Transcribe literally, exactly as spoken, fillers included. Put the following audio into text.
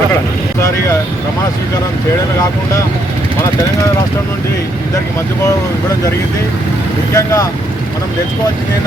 ఒకసారిగా ప్రమాణ స్వీకారం చేయడమే కాకుండా మన తెలంగాణ రాష్ట్రం నుండి ఇద్దరికి మంత్రి పదవులు ఇవ్వడం జరిగింది. ముఖ్యంగా మనం నేర్చుకోవాల్సింది.